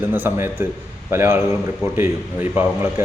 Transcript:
ചെല്ലുന്ന സമയത്ത് പല ആളുകളും റിപ്പോർട്ട് ചെയ്യും, ഈ പാവങ്ങളൊക്കെ.